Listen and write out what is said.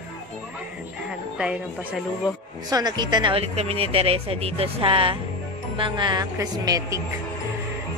Hanap tayo ng pasalubong. So, nakita na ulit kami ni Teresa dito sa mga cosmetic.